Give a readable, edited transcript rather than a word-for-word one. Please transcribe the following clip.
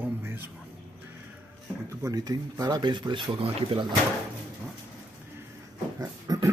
Bom mesmo. Muito bonito, hein? Parabéns por esse fogão aqui pela Dako.